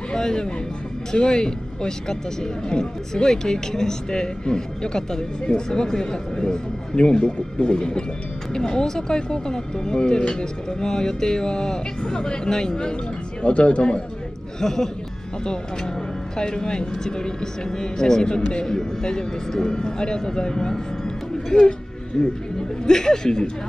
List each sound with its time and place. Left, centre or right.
0.1 s speech: centre
14.6 s speech: centre
16.3 s speech: centre